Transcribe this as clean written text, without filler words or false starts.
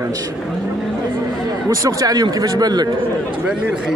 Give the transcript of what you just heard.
والسوق تاع اليوم كيفاش بان لك؟ تبان لي رخيص.